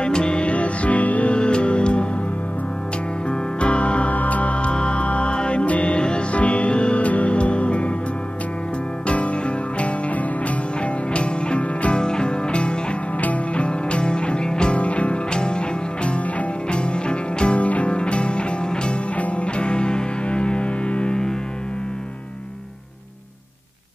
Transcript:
Miss you. I miss you.